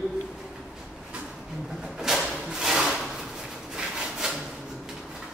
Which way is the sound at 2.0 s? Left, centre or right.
Centre.